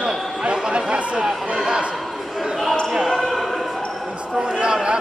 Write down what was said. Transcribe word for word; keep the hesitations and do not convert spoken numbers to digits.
I, I get that, but yeah. He's throwing it out after.